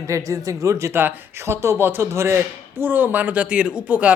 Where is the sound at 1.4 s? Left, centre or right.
Right.